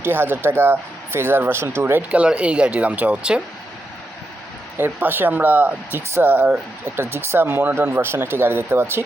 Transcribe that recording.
হাজার টাকা phasor version 2 red colour এই গাড়িটির দাম চাওয়া হচ্ছে। এর পাশে আমরা একটা Gixxer monotone version একটি গাড়ি দেখতে পাচ্ছি।